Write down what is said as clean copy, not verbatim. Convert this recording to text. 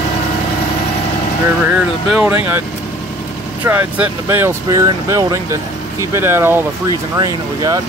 Over here to the building, I tried setting the bale spear in the building to keep it out of all the freezing rain that we got.